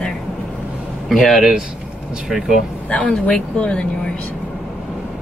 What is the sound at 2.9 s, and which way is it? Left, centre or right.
Speech, left.